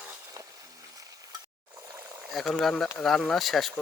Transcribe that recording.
এখন রান্না শেষ।